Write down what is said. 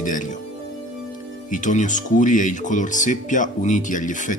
I toni oscuri e il color seppia uniti agli effetti.